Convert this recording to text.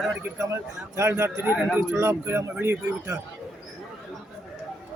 நடவடிக்கை எடுக்காமல் தாசில்தார் திடீரென்று சொல்லாமல் கேளாமல் வெளியே போய்விட்டார்.